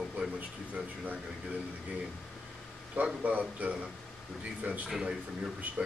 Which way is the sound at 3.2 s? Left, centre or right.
Right.